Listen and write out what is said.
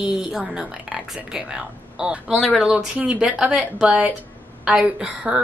Oh no, my accent came out. Oh. I've only read a little teeny bit of it, but I heard.